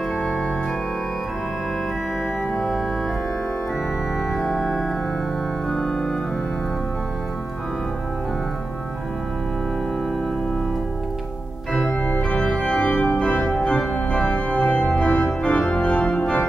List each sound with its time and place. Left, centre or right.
2.5 s organ: centre
4.3 s organ: centre
11.9 s organ: left
12.2 s organ: centre